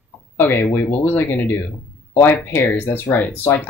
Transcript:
Okay, wait, what was I gonna do? Oh, I have pears, that's right. So I